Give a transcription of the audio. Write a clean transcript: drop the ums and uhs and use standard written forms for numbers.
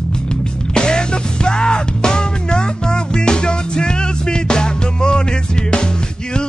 And the fog forming on my window tells me that the morning's here. You